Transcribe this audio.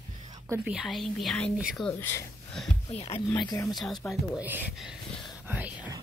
I'm gonna be hiding behind these clothes. Oh yeah, I'm in my grandma's house, by the way. Alright, I don't